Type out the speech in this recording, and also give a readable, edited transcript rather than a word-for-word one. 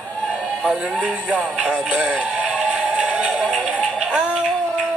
Hallelujah. Amen.